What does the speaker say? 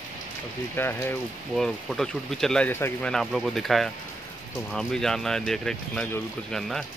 अभी क्या है और फोटोशूट भी चल रहा है, जैसा कि मैंने आप लोगों को दिखाया, तो वहाँ भी जाना है, देख रेख करना है, जो भी कुछ करना है।